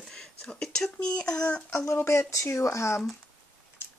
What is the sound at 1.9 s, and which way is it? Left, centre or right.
Speech, left.